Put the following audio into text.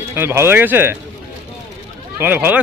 তোমাদের ভালো লেগেছে? তোমাদের ভালো?